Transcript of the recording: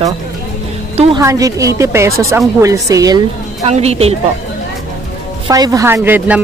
280 pesos ang wholesale. Ang retail po, 500 naman.